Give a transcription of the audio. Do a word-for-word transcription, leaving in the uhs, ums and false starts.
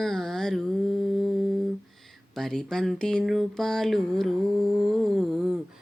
పరిపంతి నృపాలురు.